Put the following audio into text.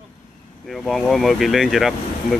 នេះបងប្អូនមើលគេលេងចរិតមើល។